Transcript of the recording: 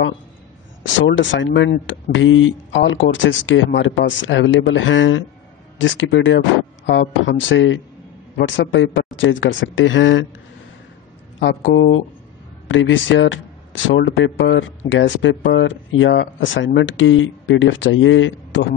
Solved assignment भी all courses के हमारे पास अवेलेबल हैं, जिसकी PDF आप हमसे व्हाट्सएप पर परचेज कर सकते हैं। आपको previous year solved paper, guess paper या असाइनमेंट की PDF चाहिए तो हम।